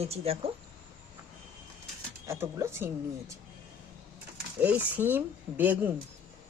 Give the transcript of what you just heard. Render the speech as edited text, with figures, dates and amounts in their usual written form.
নিয়েছি, দেখো এতগুলো সিম নিয়েছি। এই সিম, বেগুন।